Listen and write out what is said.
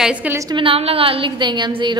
इसके लिस्ट में नाम लगा लिख देंगे हम 0।